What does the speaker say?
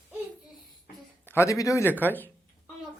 Üst üste. Hadi bir de öyle kay. Ama.